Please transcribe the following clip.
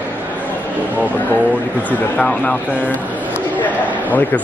All the gold, you can see the fountain out there. I like this.